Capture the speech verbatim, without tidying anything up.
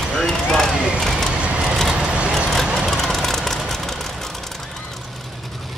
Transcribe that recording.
Marine Trucking.